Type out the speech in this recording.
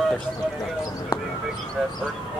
There's not so much.